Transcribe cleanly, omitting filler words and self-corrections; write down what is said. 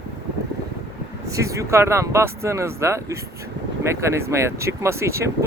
Siz yukarıdan bastığınızda üst mekanizmaya çıkması için bu